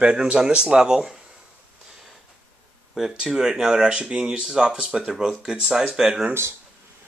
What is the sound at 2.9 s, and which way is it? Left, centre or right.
Speech, centre.